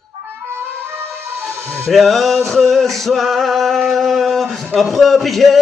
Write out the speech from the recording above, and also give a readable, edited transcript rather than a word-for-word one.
L'autre soir, en.